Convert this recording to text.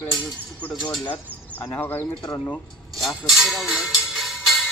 तुकडं जोडल्यात. आणि हो काय मित्रांनो, हे असं फिरवलं.